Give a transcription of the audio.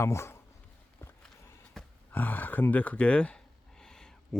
나무. 아, 근데 그게.